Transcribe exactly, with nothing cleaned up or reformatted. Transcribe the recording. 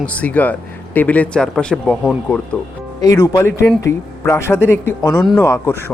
Cigar টেবিলের চারপাশে বহন করত। এই রূপালী ট্রেনটি প্রাসাদের একটি অনন্য আকর্ষণ।